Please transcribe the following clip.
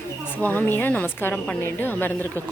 சுவாமியை நமஸ்காரம் பண்ணிட்டு அமர்ந்திருக்க.